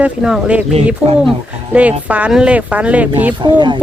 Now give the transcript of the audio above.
พี่น้องเลขผีภูมิเลขฝันเลขฝันเลขผีภูมิ